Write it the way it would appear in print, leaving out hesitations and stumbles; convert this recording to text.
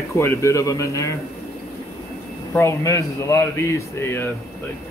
Quite a bit of them in there. The problem is a lot of these, they like